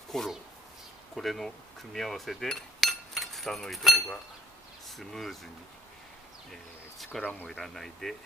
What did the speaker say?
コロ、これの組み合わせでツタの移動がスムーズに、力もいらないで。